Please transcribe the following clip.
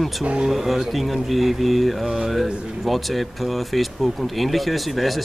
Zu Dingen wie WhatsApp, Facebook und ähnliches. Ich weiß, es